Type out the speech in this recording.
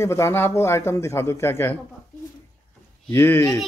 बताना आपको आइटम दिखा दो क्या क्या है। ये।